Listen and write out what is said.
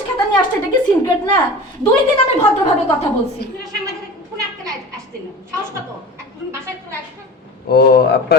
খাতা নিয়ে আসছে, এটা কি সিনক্রেট না? 2 দিন আমি ভদ্রভাবে কথা বলছি। সাংবাদিক কোন আটকে আসছে না, সাহস কত একজন বাসায় চলে আসবে। ও আপনার।